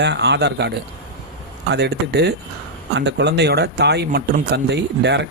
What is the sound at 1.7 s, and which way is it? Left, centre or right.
Speech, right.